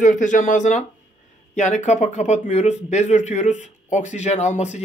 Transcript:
Örteceğim ağzına. Yani kapak kapatmıyoruz. Bez örtüyoruz. Oksijen alması.